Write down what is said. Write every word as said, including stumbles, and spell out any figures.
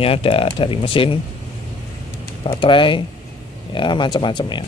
Ada dari mesin, baterai, ya macam-macam ya.